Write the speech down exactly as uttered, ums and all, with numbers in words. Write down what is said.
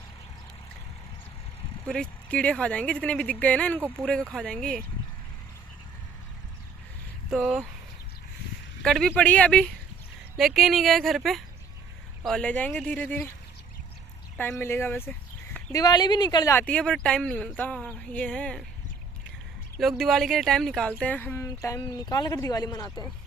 पूरे कीड़े खा जाएंगे जितने भी दिख गए ना इनको, पूरे को खा जाएंगे। तो कड़वी पड़ी है अभी, लेके नहीं गए घर पे, और ले जाएंगे धीरे धीरे, टाइम मिलेगा। वैसे दिवाली भी निकल जाती है पर टाइम नहीं मिलता, ये है। लोग दिवाली के लिए टाइम निकालते हैं, हम टाइम निकाल कर दिवाली मनाते हैं।